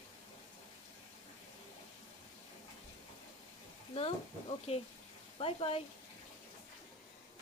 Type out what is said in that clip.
No? Okay. Bye bye.